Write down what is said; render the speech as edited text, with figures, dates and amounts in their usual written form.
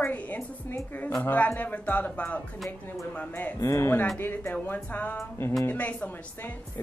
Already into sneakers, but I never thought about connecting it with my mats. And when I did it that one time, it made so much sense.